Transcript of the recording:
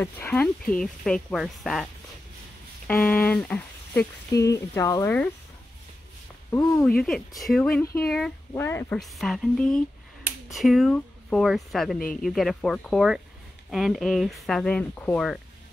A 10-piece bakeware set and $60. Ooh, you get two in here. What? For 70? Two for 70. You get a 4-quart and a 7-quart.